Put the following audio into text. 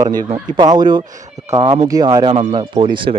പറഞ്ഞിരുന്നു. ഇപ്പോൾ ആ ഒരു കാമുകി ആരാണെന്ന് പോലീസ്.